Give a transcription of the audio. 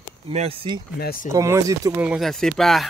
Mèsi. Mèsi. Kòm mwen di tout moun konsa, se pa.